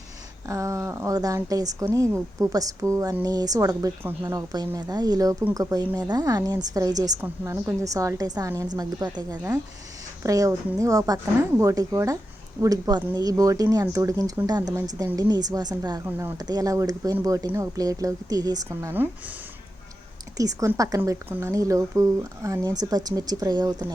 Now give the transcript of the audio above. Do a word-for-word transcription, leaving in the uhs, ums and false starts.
ఒక దాంట్లో వేసుకొని ఉప్పు పసుపు అన్నీ వేసి ఉడకబెట్టుకుంటున్నాను ఒక పొయ్యి మీద. ఈలోపు ఇంకో పొయ్యి మీద ఆనియన్స్ ఫ్రై చేసుకుంటున్నాను. కొంచెం సాల్ట్ వేసి ఆనియన్స్ మగ్గిపోతాయి కదా, ఫ్రై అవుతుంది. ఒక పక్కన బోటి కూడా ఉడికిపోతుంది. ఈ బోటీని ఎంత ఉడికించుకుంటే అంత మంచిదండి, నీసు వాసన రాకుండా ఉంటుంది. అలా ఉడికిపోయిన బోటీని ఒక ప్లేట్లోకి తీసేసుకున్నాను. తీసుకొని పక్కన పెట్టుకున్నాను. ఈ లోపు ఆనియన్స్ పచ్చిమిర్చి ఫ్రై అవుతున్నాయి.